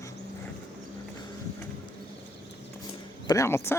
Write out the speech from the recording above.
Прямо це.